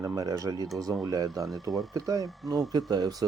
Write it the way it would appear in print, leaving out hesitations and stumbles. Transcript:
Мережа Lidl замовляє даний товар в Китаї. Ну, в Китаї все.